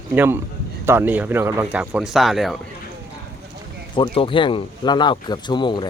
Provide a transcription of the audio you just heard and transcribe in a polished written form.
ยามตอนนี้ครับพี่น้องครับ หลังจากฝนซาแล้ว ฝนตกแฮงราวๆ เกือบชั่วโมงได